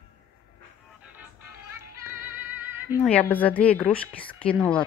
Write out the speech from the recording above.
Ну, я бы за две игрушки скинула.